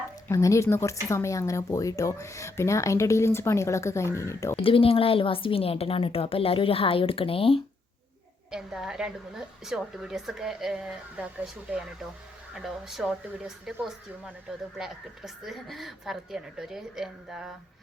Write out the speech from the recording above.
അങ്ങനെ ഇരുന്ന് കുറച്ച് സമയം അങ്ങനെ പോയിട്ടോ. പിന്നെ അതിന്റെ ഇടയിൽ എനിക്ക് പണികളൊക്കെ കഴിഞ്ഞു കേട്ടോ. ഇത് പിന്നെ ഞങ്ങളെ അയൽവാസി വിനയേട്ടനാണ് കേട്ടോ. അപ്പോൾ എല്ലാവരും ഒരു ഹായ് കൊടുക്കണേ. എന്താ 2-3 ഷോർട്ട് വീഡിയോസൊക്കെ ഇതൊക്കെ ഷൂട്ട് ചെയ്യാൻ കേട്ടോ. കണ്ടോ, ഷോർട്ട് വീഡിയോസിന്റെ കോസ്റ്റ്യൂമാണ് കേട്ടോ. അത് ബ്ലാക്ക് ഡ്രസ്സ് ഫർത്തിയാണ് കേട്ടോ. ഒരു എന്താ.